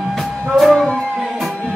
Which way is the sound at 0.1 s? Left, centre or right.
Centre.